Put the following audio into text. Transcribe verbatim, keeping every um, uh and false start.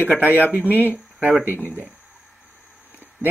එකටයි අපි මේ රැවටෙන්නේ දැන්.